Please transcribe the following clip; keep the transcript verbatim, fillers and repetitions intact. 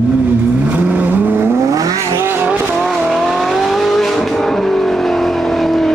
(no speech)